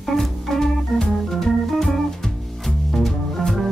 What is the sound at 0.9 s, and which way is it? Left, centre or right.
Organ, centre.